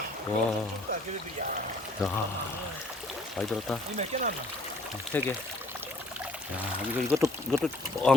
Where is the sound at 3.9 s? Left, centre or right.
Right.